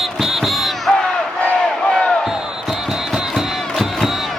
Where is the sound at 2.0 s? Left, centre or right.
Left.